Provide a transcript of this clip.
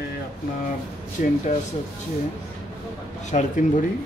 আপনার চেনটা আছে হচ্ছে 3.5 ভরি।